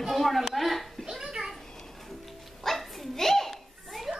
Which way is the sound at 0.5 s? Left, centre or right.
Centre.